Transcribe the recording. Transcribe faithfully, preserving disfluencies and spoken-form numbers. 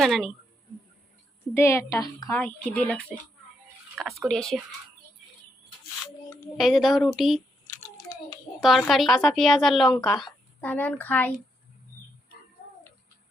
বানানি দে একটা খাই, খিদে লাগছে, কাজ করে আসি। এই যে দেখো রুটি, তরকারি, কাঁচা পেঁয়াজ আর লঙ্কা। তা আমি এখন খাই।